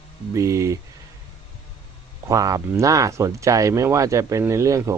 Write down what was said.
มี ความน่าสนใจไม่ว่าจะเป็นในเรื่องของ